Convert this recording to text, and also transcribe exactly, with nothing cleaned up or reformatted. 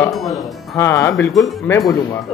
हाँ बिल्कुल मैं बोलूँगा।